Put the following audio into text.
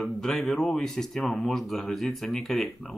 драйверов и система может загрузиться некорректно.